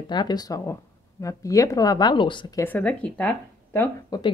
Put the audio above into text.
Tá, pessoal? Ó, uma pia pra lavar a louça, que é essa daqui, tá? Então, vou pegar.